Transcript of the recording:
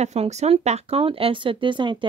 Ça fonctionne. Par contre, elle se désintègre.